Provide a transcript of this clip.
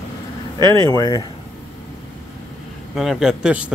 Anyway, then I've got this